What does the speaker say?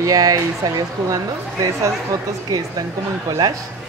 Y salías jugando, de esas fotos que están como en collage.